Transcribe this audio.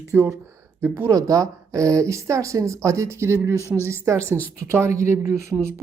Ve burada isterseniz adet girebiliyorsunuz, isterseniz tutar girebiliyorsunuz.